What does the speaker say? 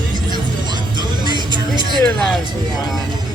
Bir sürü verdi ya.